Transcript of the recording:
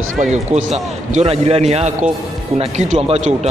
Usipange kukosa, njoo na jirani yako, kuna kitu ambacho.